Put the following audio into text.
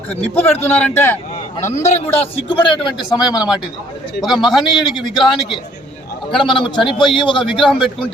నిప్పు పెడుతున్నారంటే మనందరం కూడా సిగ్గుపడేటువంటి సమయం అన్నమాట ఇది. ఒక మహనీయుడికి విగ్రహానికి అక్కడ మనము చనిపోయి ఒక విగ్రహం పెట్టుకుంటే.